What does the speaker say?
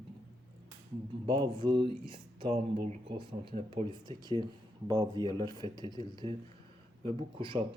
Bazı İstanbul, Konstantinopolis'teki bazı yerler fethedildi ve bu kuşatma.